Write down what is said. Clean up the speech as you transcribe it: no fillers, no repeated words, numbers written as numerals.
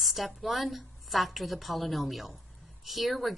Step 1, factor the polynomial. Here we're